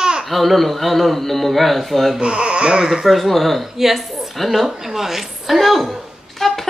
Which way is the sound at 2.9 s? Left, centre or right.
Centre.